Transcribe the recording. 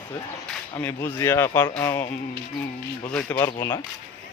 আমি বুঝাইতে পারবো না।